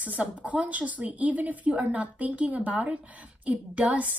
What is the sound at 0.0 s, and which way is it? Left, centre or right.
Speech, right.